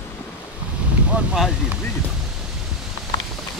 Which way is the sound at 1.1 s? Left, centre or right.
Right.